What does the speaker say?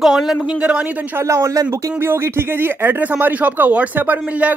Online booking करवानी तो इंशाल्लाह ऑनलाइन बुकिंग भी होगी, ठीक है जी। एड्रेस हमारी शॉप का व्हाट्सएप पर भी मिल जाएगा।